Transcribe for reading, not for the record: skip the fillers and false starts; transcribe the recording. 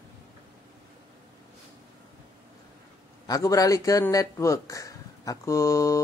Aku beralih ke network. Aku